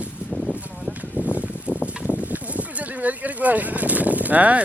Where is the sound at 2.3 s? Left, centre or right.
Right.